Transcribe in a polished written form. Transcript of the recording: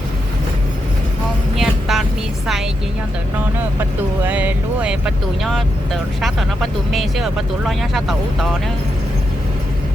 โรงเรียนตานมีไซchỉ do tụi nó nữa ประตู lúaประตูnhỏ tụi sát tụi nó ประตูเมchứประตูlo nhỏ sát tụi tọ nữa.